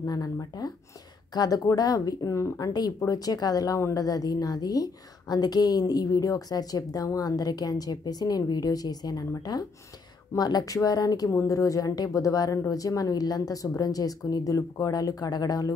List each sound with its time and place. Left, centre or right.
0.0 s a woman's voice: left
2.6 s a woman's voice: left